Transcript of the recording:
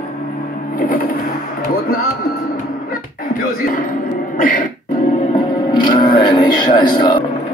Guten Abend. Du siehst... Nein, ich scheiß drauf.